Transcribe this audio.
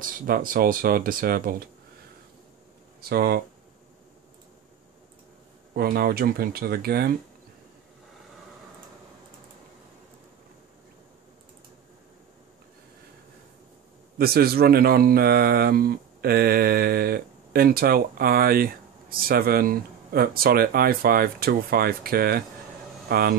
That's also disabled. So we'll now jump into the game. This is running on a Intel i5 25K and